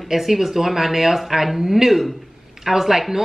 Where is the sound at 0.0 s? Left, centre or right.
Centre.